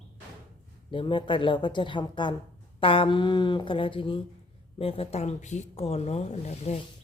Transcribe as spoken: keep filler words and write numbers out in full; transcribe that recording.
เดี๋ยวแม่ก็เราก็จะทำการตำกันแล้วทีนี้ แม่ก็ตำพริกก่อนเนาะอันดับแรก